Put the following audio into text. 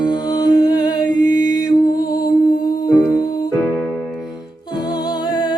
A, E, I, O, U. A,